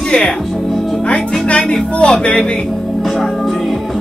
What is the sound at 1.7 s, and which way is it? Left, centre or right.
Speech, centre.